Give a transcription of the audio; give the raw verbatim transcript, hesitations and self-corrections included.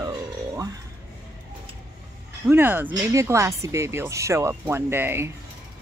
Who knows? Maybe a Glassybaby will show up one day.